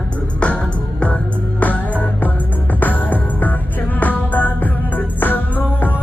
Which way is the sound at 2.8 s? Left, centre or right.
Left.